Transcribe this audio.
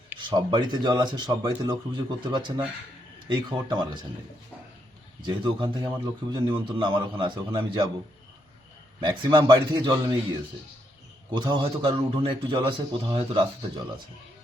সব বাড়িতে জল আছে, সব বাড়িতে লক্ষ্মী পুজো করতে পারছে না, এই খবরটা আমার কাছে নেই। যেহেতু ওখান থেকে আমার লক্ষ্মী পুজোর নিমন্ত্রণ আমার ওখানে আছে, ওখানে আমি যাব। ম্যাক্সিমাম বাড়ি থেকে জল নেমে গিয়েছে, কোথাও হয়তো কারোর উঠোনে একটু জল আছে, কোথাও হয়তো রাস্তাতে জল আছে।